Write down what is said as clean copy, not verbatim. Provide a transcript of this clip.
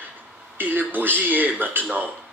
Il est bousillé maintenant.